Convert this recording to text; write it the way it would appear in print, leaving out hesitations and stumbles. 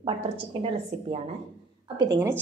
Butter ചിക്കന്റെ റെസിപ്പിയാണ്. അപ്പോൾ ഇതിങ്ങനെ.